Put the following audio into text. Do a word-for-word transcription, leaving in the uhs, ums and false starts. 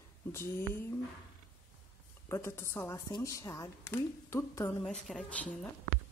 De protetor solar sem enxágue, tutano mais queratina.